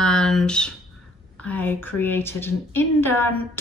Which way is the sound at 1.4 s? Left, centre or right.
Centre.